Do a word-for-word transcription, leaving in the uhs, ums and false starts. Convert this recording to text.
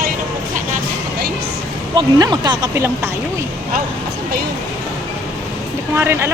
Tayo ng mukha natin, mag-ayos. Wag na, magkakape lang tayo eh. Aw, asan ba yun? Hindi ko nga rin alam.